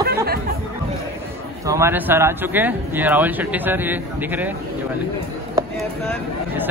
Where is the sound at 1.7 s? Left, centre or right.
Centre.